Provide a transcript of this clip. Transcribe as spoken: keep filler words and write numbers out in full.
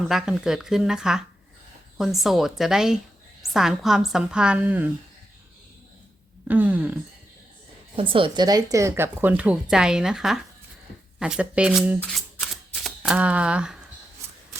รักกันเกิดขึ้นนะคะ คนโสดจะได้สานความสัมพันธ์ อืม คนโสดจะได้เจอกับคนถูกใจนะคะ อาจจะเป็น อ่า